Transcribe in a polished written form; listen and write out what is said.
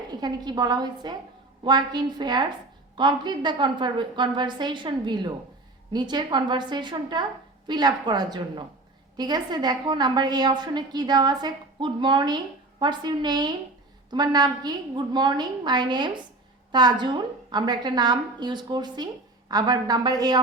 এখানে কি বলা হয়েছে? Work in pairs, complete the conversation below. নিচের কনভারসেশনটা ফিল আপ করার জন্য, ঠিক আছে? দেখো, নাম্বার এ অপশনে কি দেওয়া আছে? Good morning, what's your name? তোমার নাম কি? Good morning, my name's Tajul. আমরা একটা নাম ইউজ করছি। আবার নাম্বার এ।